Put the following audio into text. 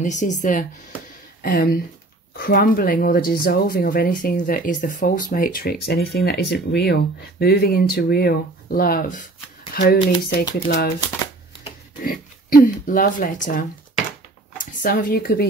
This is the crumbling or the dissolving of anything that is the false matrix, anything that isn't real, moving into real love, holy, sacred love. Love letter. Some of you could be